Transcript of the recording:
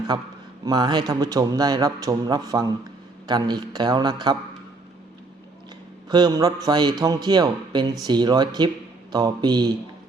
ครับ มาให้ท่านผู้ชมได้รับชมรับฟังกันอีกแล้วนะครับ เพิ่มรถไฟท่องเที่ยวเป็น 400 ทริปต่อปี